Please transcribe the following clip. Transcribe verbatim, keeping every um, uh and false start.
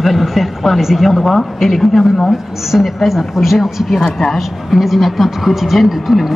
Veulent nous faire croire les ayants droit et les gouvernements, ce n'est pas un projet anti-piratage, mais une atteinte quotidienne de tout le monde.